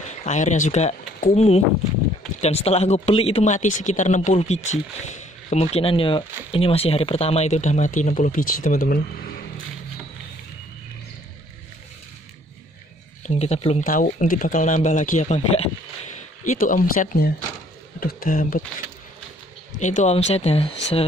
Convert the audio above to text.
Airnya juga kumuh. Dan setelah aku beli itu mati sekitar 60 biji. Kemungkinan ya ini masih hari pertama itu udah mati 60 biji teman-teman. Dan kita belum tahu nanti bakal nambah lagi apa enggak. Itu omsetnya. Aduh, dampet. Itu omsetnya.